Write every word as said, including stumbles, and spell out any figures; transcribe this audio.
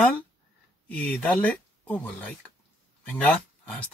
Y darle un buen like. Venga, hasta.